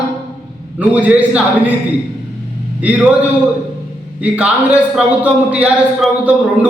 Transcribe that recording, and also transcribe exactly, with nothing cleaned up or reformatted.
నువ్వు చేసిన అవినీతి. ఈరోజు ఈ కాంగ్రెస్ ప్రభుత్వం, టీఆర్ఎస్ ప్రభుత్వం రెండు.